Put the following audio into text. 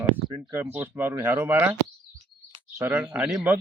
Sprint compost मारून Harrow मारा सरळ आणि मग.